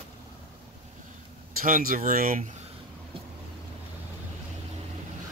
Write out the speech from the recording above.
Tons of room.